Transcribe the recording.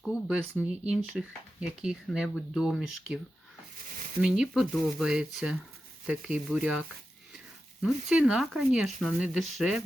Без інших яких-небудь домішків. Мені подобається такий буряк. Ну, ціна, звісно, не дешева.